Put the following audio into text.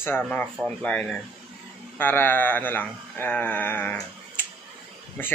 Sa mga frontliner. Para ano lang,